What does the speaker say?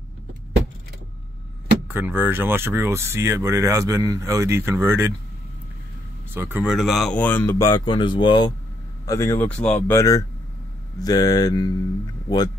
Conversion. I'm not sure people will see it, but it has been LED converted. So I converted that one, the back one as well. I think it looks a lot better than what